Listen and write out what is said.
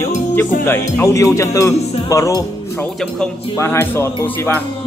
Những chiếc cục đẩy Audio Center Pro 6.0 32 sò Toshiba.